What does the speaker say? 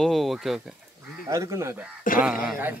Okay okay. அறுக்கணும் அதை. ஆ ஆ.